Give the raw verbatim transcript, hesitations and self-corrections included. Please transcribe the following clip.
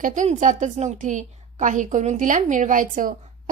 डोक्यातून जातच नव्हती. काही करून तिला मिळवायचं.